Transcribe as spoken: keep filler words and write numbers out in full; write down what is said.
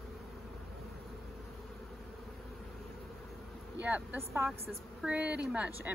Yep, this box is pretty much empty.